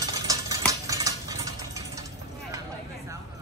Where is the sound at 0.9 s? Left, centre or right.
Centre.